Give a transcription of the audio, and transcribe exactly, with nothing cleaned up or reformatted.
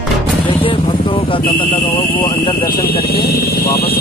देखिए भक्तों का तांता लगा हुआ, वो अंदर दर्शन करके वापस।